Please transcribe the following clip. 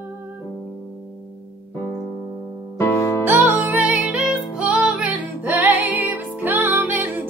The rain is pouring, babe, it's coming.